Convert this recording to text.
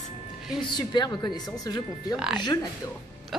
Une superbe connaissance, je confirme, je l'adore.